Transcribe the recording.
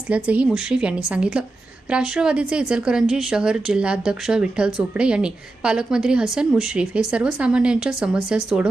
असल्याचंही मुश्रीफ यांनी सांगितलं. राष्ट्रवादीचे इचलकरंजी शहर जिल्हाध्यक्ष विठ्ठल चोपडे यांनी पालकमंत्री हसन मुश्रीफ हे सर्वसामान्यांच्या समस्या सोडवण्यात.